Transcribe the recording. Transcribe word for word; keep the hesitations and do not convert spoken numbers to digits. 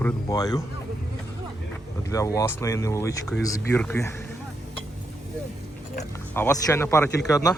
Придбаю для власної невеличкої збірки. А у вас чайна пара тільки одна?